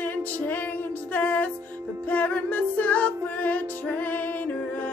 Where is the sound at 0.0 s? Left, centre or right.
Left.